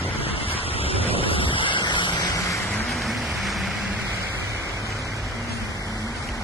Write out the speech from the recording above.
(no speech)